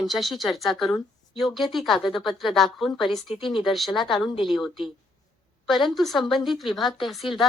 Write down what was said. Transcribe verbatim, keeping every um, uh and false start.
यांच्याशी चर्चा करून योग्य ती कागदपत्र दाखवून परिस्थिती निदर्शनात आणून दिली होती. परंतु संबंधित विभाग तहसीलदार.